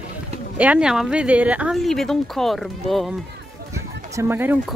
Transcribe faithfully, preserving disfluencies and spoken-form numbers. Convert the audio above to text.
E andiamo a vedere. Ah, lì vedo un corvo. C'è magari un corvo.